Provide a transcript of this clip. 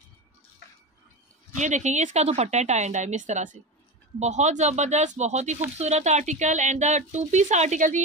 ये देखेंगे इसका दुपट्टा है tie and die में इस तरह से, बहुत ज़बरदस्त, बहुत ही खूबसूरत article and the two piece article ji.